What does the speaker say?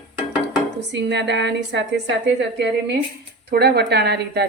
તો સિંગના દાણાની સાથે સાથે જ અત્યારે મેં થોડા વટાણા લીધા.